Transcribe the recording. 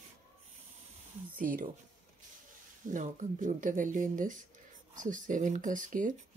0. Now compute the value in this. So 7 ka square.